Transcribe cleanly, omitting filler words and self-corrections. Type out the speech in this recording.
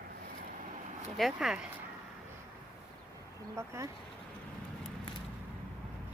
นี่เด้อค่ะ เห็นบ่คะ